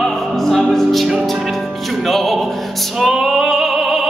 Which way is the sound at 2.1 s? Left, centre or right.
Centre.